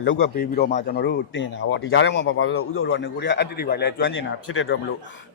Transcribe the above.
လောက်ွက်ပေးပြီးတော့မှကျွန်တော်တို့တင်တာပေါ့။ဒီကြားထဲမှာပါပါလို့ဦးစောတို့ကငကိုတွေက active တွေပါလဲကျွမ်းကျင်တာဖြစ်တဲ့အတွက်မလို့။